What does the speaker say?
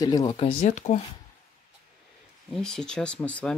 Делила газетку. И сейчас мы с вами.